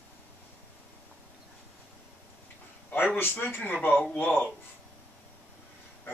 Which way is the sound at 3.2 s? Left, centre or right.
Left.